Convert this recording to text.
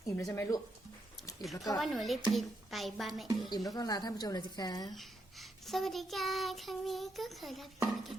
อิ่มแล้วใช่ไหมลูก อิ่มแล้วก็ เพราะว่าหนูรีบกินไปบ้านแม่เอง อิ่มแล้วก็ลาท่านผู้ชมเลยสิคะ สวัสดีค่ะครั้งนี้ก็ขอลาไปก่อนนะคะ